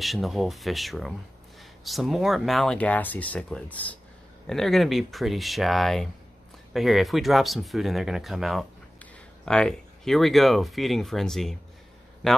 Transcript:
In the whole fish room. Some more Malagasy cichlids, and they're going to be pretty shy. But here, if we drop some food in, they're going to come out. All right, here we go, feeding frenzy. Now,